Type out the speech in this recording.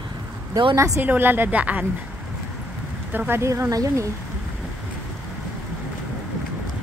Doon na si Lola dadaan. Trocadero na yun eh.